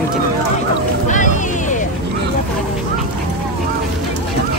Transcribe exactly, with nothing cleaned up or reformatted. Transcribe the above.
はい。